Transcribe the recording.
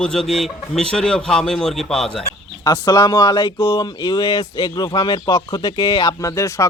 উপযোগী মিশরীয় ফাওমি মুরগি পাওয়া যায়। আসসালামু আলাইকুম, ইউএস এগ্রো ফার্মের পক্ষ থেকে আপনাদের।